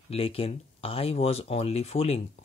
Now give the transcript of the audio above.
लेकिन I was only fooling.